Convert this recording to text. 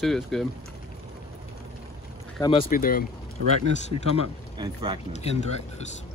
Too, it's good. That must be the Arachnis you're talking about? Anthracnose. Anthracnose.